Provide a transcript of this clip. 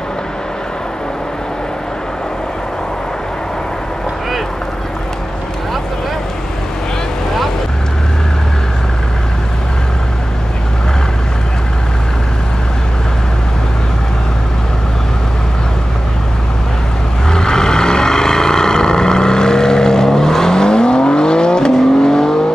(no speech)